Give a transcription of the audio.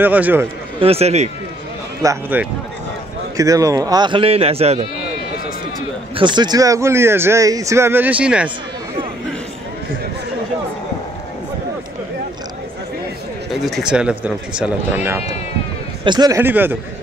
يا جهد لاباس عليك، الله يحفظك. كي داير لهم؟ خليه ينعس هذا، خصو يتباع. قول لي جاي يتباع ما جاش ينعس. هادو 3000 درهم، 3000 درهم اللي عطا. اشنو الحليب هادو؟